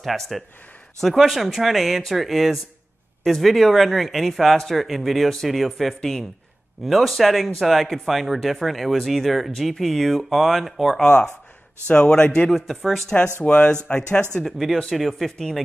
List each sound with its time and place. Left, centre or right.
0.0 s speech: centre
11.9 s speech: centre
12.4 s speech: centre
13.4 s speech: left
14.4 s speech: centre